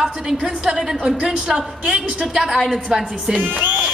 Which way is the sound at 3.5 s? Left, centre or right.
Right.